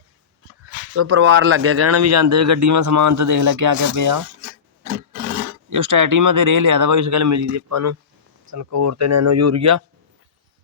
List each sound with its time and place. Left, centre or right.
0.9 s speech: right
5.7 s speech: right